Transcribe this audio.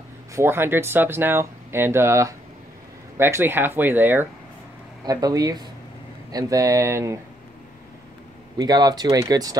400 subs now, and we're actually halfway there, I believe. And then we got off to a good start.